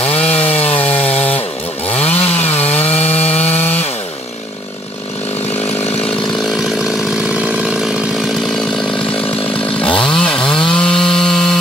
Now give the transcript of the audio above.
(no speech)